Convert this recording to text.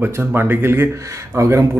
बच्चन पांडे के लिए। अगर हम